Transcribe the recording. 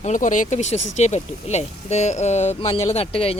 നമ്മൾ കുറേയൊക്കെ വിശ്വസിച്ചേ പറ്റൂ അല്ലേ? ഇത് മഞ്ഞൾ നട്ട് കഴിഞ്ഞാൽ.